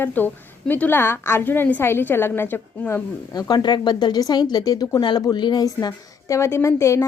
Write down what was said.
विचारतो, मी तुला अर्जुन आणि सायलीच्या लग्नाच्या कॉन्ट्रॅक्टबद्दल जे सांगितलं ते तू कुणाला बोलली नाहीस ना? तेव्हा ती म्हणते, नाही.